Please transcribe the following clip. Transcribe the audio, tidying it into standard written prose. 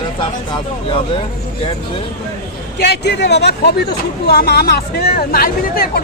কেটে দে বাবা, সবই তো শুধু আম আছে নাই বলে তো।